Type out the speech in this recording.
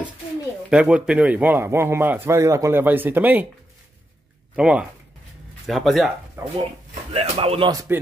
Pega o outro pneu aí, vamos lá, vamos arrumar. Você vai lá quando levar isso aí também? Então vamos lá. Rapaziada, então vamos levar o nosso pneu.